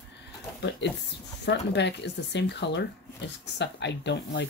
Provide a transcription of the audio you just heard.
But its front and back is the same color, except I don't like